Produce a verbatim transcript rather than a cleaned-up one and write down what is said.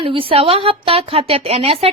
विसावा हप्ता खात्यात येण्यासाठी.